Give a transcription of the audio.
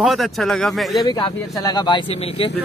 बहुत अच्छा लगा। मुझे भी काफी अच्छा लगा भाई से मिलके।